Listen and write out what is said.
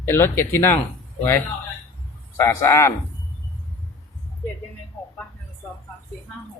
เป็นรถเจ็ดที่นั่งสวย สะอาดสะอ้าน เจ็ดยังไงหกป่ะหนึ่งสองสามสี่ห้าหก